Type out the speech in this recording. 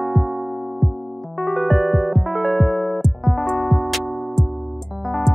(no speech)